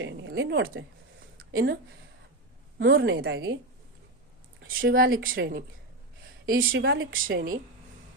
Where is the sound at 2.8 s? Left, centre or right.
Right.